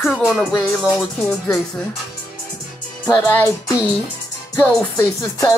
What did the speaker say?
Kruger on the way along with King Jason. But I be Go Face. It's time.